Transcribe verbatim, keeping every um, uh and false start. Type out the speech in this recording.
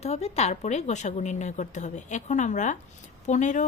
হবে, তারপরে গসাগু নির্ণয় করতে হবে। এখন আমরা পনেরো।